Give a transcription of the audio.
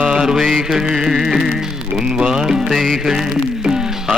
பார்வைகள் உன் வார்த்தைகள்.